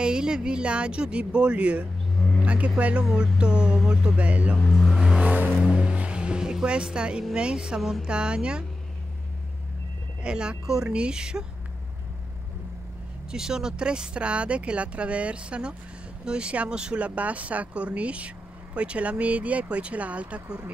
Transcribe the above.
Il villaggio di Beaulieu, anche quello molto molto bello. E questa immensa montagna è la Corniche. Ci sono tre strade che la attraversano. Noi siamo sulla bassa Corniche, poi c'è la media e poi c'è l'alta Corniche.